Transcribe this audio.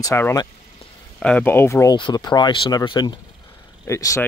Tear on it. But overall, for the price and everything, it's a